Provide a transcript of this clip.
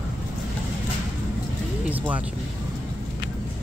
He's watching me.